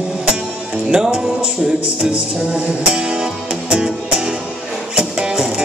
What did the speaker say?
No tricks this time.